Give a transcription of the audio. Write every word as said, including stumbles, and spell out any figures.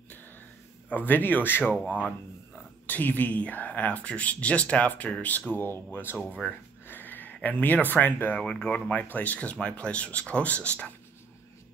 A video show on T V after, just after school was over. And me and a friend uh, would go to my place 'cause my place was closest.